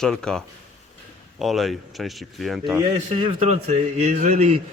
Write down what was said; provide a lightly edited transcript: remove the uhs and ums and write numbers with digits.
Szelka, olej, części klienta. Ja jeszcze się wtrącę, jeżeli